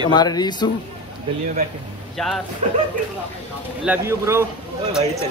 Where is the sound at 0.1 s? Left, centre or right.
Centre.